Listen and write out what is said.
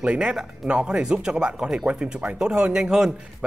Lấy nét nó có thể giúp cho các bạn có thể quay phim chụp ảnh tốt hơn, nhanh hơn. Và